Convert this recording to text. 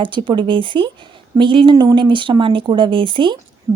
ఇలాచి పొడి వేసి మిగిలిన నూనె మిశ్రమాన్ని కూడా వేసి.